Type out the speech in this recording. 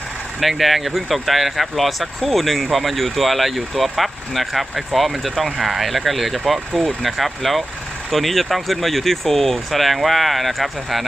แดงๆอย่าเพิ่งตกใจนะครับ รอสักครู่หนึ่งพอมันอยู่ตัวอะไรอยู่ตัวปั๊บนะครับไอ้ fault มันจะต้องหายแล้วก็เหลือเฉพาะ good นะครับ แล้วตัวนี้จะต้องขึ้นมาอยู่ที่ full แสดงว่านะครับสถานะ